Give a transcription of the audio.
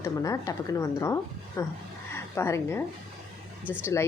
அழுத்தோம்னா டப்புக்குன்னு வந்துடும். பாருங்கள், ஜஸ்ட்டு.